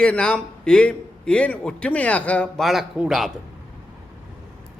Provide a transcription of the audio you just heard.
நாம் ஏன் ஒற்றுமையாக வாழக்கூடாது?